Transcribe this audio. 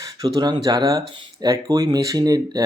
সুতরাং যারা একই মেশিনে